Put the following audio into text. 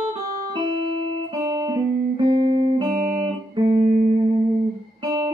(no speech)